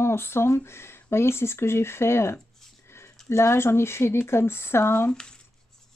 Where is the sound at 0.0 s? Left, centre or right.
Left.